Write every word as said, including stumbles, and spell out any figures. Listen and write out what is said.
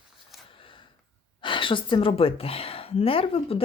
Що з цим робити? Нерви буде.